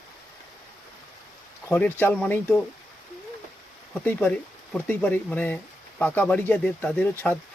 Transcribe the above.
খড়ের চাল মানেই তো হতেই পারে, পড়তেই পারে, মানে পাকা বাড়ি যাদের তাদেরও ছাদ।